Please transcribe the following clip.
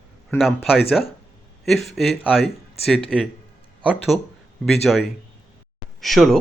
নাম ফাইজা, FAIZA, অর্থ বিজয়ী। 16।